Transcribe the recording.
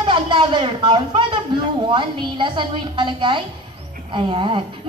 Another round for the blue one. Leila, saan mo ilalagay? Ayan.